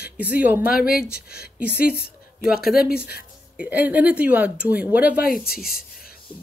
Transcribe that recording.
Is it your marriage? Is it your academics? Anything you are doing, whatever it is.